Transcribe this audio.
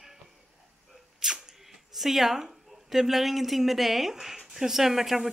Så ja, det blir ingenting med det. Ska se om jag kanske.